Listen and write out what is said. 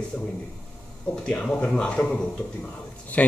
Quindi optiamo per un altro prodotto ottimale.